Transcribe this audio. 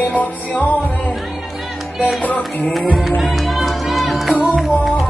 Emozione dentro che tu vuoi.